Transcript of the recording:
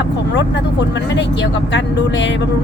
ของรถนะทุกคนมันไม่ได้เกี่ยวกับการดูแลบำรุง